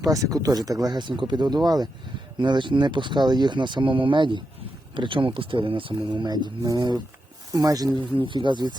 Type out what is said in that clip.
Пасіку теж так легесенько підгодували, не пускали їх на самому меді, причому пустили на самому меді. Ми майже ніфіга звідси.